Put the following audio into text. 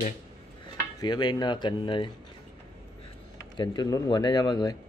Đây. Phía bên cần chút nút nguồn đây nha mọi người.